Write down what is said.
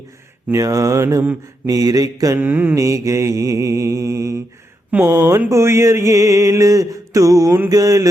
ஞானம் நிறை கன்னிகை. மாண்புயர் ஏழு தூண்கள்.